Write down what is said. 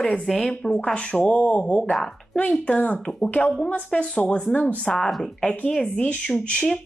exemplo, o cachorro ou o gato. No entanto, o que algumas pessoas não sabem é que existe um tipo